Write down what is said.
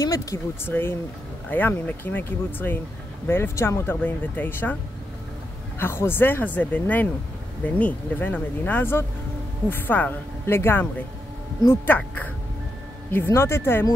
את קיבוץ רעים, היה ממקימי קיבוץ רעים ב-1949. החוזה הזה בינינו, ביני לבין המדינה הזאת, הופר לגמרי, נותק. לבנות את האמון.